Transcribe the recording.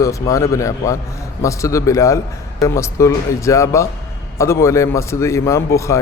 Usman bin Affan, മസ്ജിദ് ബിലാൽ, മസ്ജിദുൽ ഇജാബ, അതുപോലെ മസ്ജിദ് ഇമാം ബുഖാരി.